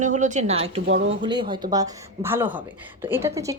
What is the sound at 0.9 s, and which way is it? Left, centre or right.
Speech, right.